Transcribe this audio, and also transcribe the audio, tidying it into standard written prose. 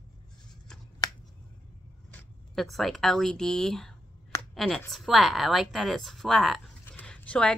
It's like LED and it's flat. I like that it's flat. So I